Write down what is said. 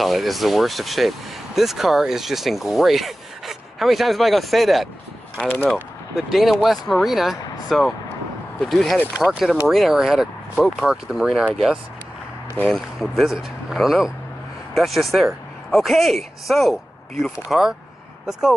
On it is the worst of shape. This car is just in great. How many times am I going to say that? I don't know. The Dana West Marina. So the dude had it parked at a marina, or had a boat parked at the marina, I guess, and would visit. I don't know. That's just there. Okay, so beautiful car. Let's go.